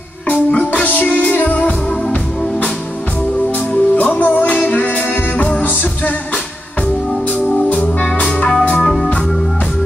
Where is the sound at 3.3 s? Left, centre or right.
Left.